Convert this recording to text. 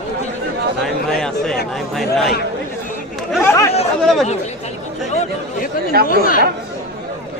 নাইম ভাই আছে, নাইম ভাই নাই।